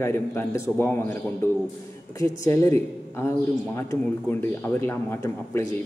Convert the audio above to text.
കാര്യം തന്റെ സ്വഭാവം അങ്ങനെ കൊണ്ടുപോകും. പക്ഷേ ചിലർ ആ ഒരു മാറ്റം ഉൾക്കൊണ്ട് അവരിൽ ആ മാറ്റം അപ്ലൈ ചെയ്യും.